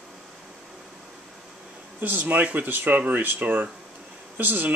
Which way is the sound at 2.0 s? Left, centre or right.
Right.